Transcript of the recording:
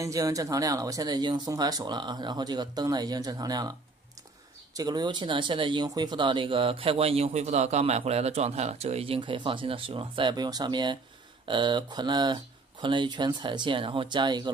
已经正常亮了，我现在已经松开手了啊，然后这个灯呢已经正常亮了。这个路由器呢，现在已经恢复到这个开关已经恢复到刚买回来的状态了，这个已经可以放心的使用了，再也不用上面捆了一圈彩线，然后加一个。